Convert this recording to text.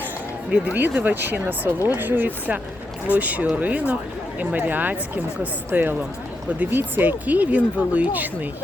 Відвідувачі насолоджуються площею Ринок і Маріацьким костелом. Подивіться, який він величний.